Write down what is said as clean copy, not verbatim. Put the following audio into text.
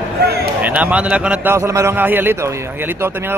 En la mano le ha conectado Salmerón a Gielito. Y Gielito tenía.